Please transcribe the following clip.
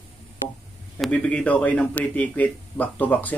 Nagbibigay daw kayo ng free ticket back to back, sir.